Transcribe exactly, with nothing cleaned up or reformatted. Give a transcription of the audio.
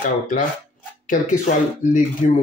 Kawòt la, kèlkeswa legim.